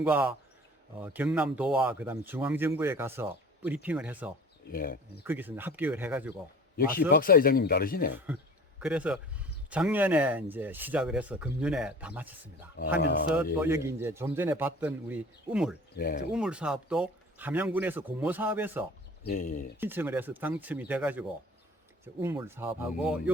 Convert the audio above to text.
과 경남도와 그다음 중앙정부에 가서 브리핑을 해서 예. 거기서 이제 합격을 해가지고 와서 역시 박사 이장님 다르시네. 그래서 작년에 이제 시작을 해서 금년에 다 마쳤습니다. 하면서 또 여기 이제 좀 전에 봤던 우리 우물, 예. 저 우물 사업도 함양군에서 공모 사업에서 예. 신청을 해서 당첨이 돼가지고 저 우물 사업하고.